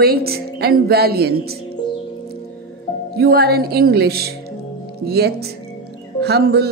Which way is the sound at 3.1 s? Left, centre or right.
Right.